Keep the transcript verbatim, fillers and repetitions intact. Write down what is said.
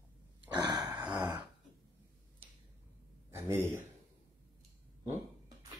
Ah, Chameleone. Hmm?